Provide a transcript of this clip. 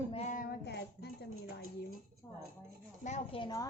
แม่ว่าแกท่านจะมีรอยยิ้ม แม่โอเคเนาะ